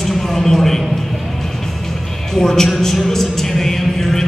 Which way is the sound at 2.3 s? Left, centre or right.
Centre.